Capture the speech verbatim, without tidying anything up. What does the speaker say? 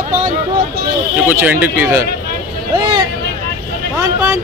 ये कुछ antique piece है।